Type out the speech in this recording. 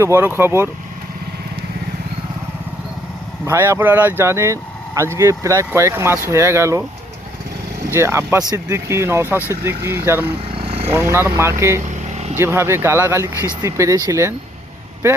বড় খবর ভাই, আপনারা জানেন আজকে প্রায় কয়েক মাস হয়ে গেল যে আব্বাস সিদ্দিকী, নওশাদ সিদ্দিকী যার ওনার মাকে যেভাবে গালাগালি খিস্তি পেরেছিলেন, প্রায়।